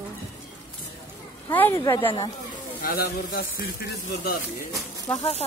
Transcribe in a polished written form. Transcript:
Hər bədənə. Hələ burada sürpriz buradadır. Baxaq.